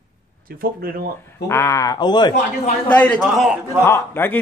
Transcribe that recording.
Chữ Phúc đây đúng không ạ? À ông ơi. Đây là chữ Thọ. Thọ đấy.